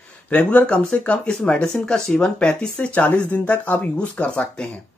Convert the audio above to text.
Regular कम से कम इस medicine का सेवन 35 से 40 दिन तक आप यूज कर सकते हैं।